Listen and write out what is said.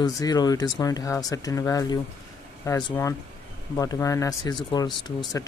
0, it is going to have certain value as 1, but when s is equals to certain